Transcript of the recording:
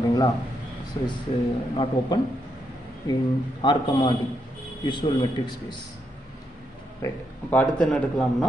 ஓகேங்களா? So it's not open in R comma D, usual metric space, right? அப்போ அடுத்து என்ன எடுக்கலாம்னா,